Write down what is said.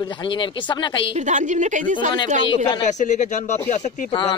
प्रधान जी ने भी सबने कही, प्रधान जी ने कही थी, उन्होंने कही। तो क्या पैसे लेकर जान वापसी आ सकती है? हाँ।